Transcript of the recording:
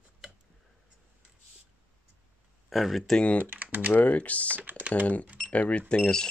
Everything works and everything is